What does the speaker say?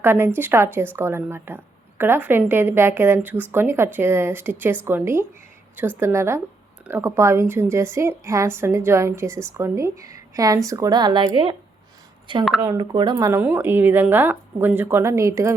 అక్కడ నుంచి స్టార్ట్ చేసుకోవాలన్నమాట. ఇక్కడ ఫ్రంట్ ఏది బ్యాక్ ఏదని చూసుకొని స్టిచ్ చేసుకోండి. చూస్తున్నారా, ఒక పావించు ఉంచేసి హ్యాండ్స్ అన్ని జాయింట్ చేసేసుకోండి. హ్యాండ్స్ కూడా అలాగే చంక రౌండ్ కూడా మనము ఈ విధంగా గుంజకుండా నీట్గా.